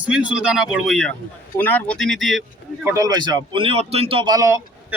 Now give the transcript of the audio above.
ইয়াসমিন সুলতানা বড়ভূইয়া, ওনার প্রতিনিধি পটল ভাই সাহেব, উনি অত্যন্ত ভালো।